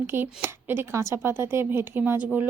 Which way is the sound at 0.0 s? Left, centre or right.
Right.